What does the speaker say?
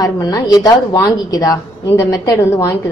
ஆர்குமெண்ட்னா ஏதாவது வாங்கிக்குதா, இந்த மெத்தட் வந்து வாங்கிக்குதா.